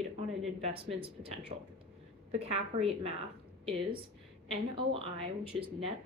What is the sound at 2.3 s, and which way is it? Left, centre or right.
A woman's voice, right.